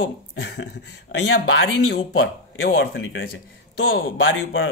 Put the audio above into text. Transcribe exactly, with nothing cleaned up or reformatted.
અહીંયા બારીની ઉપર એવો અર્થ નીકળે છે. તો બારી ઉપર.